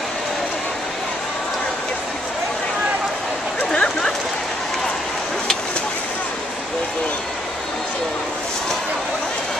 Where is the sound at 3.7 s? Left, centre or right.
Centre.